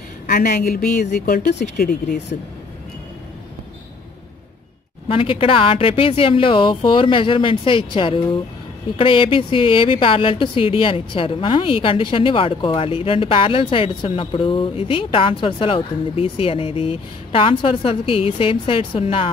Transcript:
And angle B is equal to 60 degrees. మనకి ఇక్కడ ట్రెపీజియంలో 4 మెజర్మెంట్సే ఇచ్చారు. ఇక్కడ AB parallel to CD అని ఇచ్చారు. మనం ఈ కండిషన్ని వాడుకోవాలి. రెండు ప్యారలల్ సైడ్స్ ఉన్నప్పుడు ఇది ట్రాన్స్వర్సల్ అవుతుంది. బీసీ అనేది ట్రాన్స్వర్సల్కి సేమ్ సైడ్స్ ఉన్న